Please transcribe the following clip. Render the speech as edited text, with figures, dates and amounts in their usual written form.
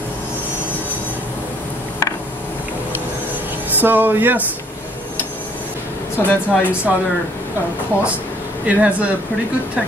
So yes, so that's how you solder post. It has a pretty good